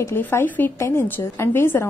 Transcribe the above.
5 feet 10 inches and weighs around